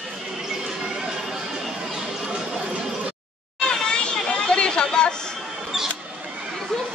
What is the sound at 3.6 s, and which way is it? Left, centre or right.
Chatter, centre.